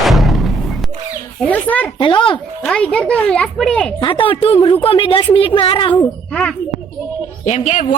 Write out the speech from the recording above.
Hello sir. Hello. हाँ, इधर तो लाश पड़ी है। हाँ, तो तुम रुको, मैं 10 मिनट में आ रहा हूँ। हाँ। એમ કે.